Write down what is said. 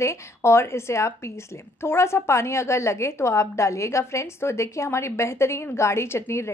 और इसे आप पीस लें। थोड़ा सा पानी अगर लगे तो आप डालिएगा फ्रेंड्स। तो देखिए हमारी बेहतरीन गाढ़ी चटनी।